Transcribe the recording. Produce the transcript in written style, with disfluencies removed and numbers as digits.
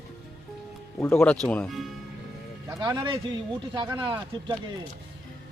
উল্টো করাচ্ছে মনে হয়। চাকা না রে, তুই উঠে চাকা না চিপটাকে।